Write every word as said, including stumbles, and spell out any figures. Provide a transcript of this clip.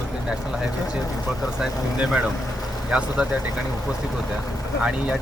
होते. नॅशनल हायवेचे पिंपळकर साहेब, शिंदे मॅडम यासुद्धा त्या ठिकाणी उपस्थित होत्या आणि या.